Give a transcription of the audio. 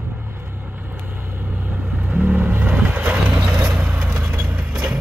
(no speech)